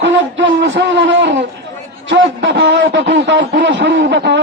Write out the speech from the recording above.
একজন মুসলমানের চোখ ব্যথা হয় তখন তার পুরো শরীর ব্যথা হয়।